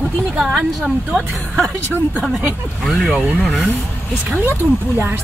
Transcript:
Fotint i cagant amb tot l'Ajuntament. Han liado uno, nen. És que han liat un pollastre.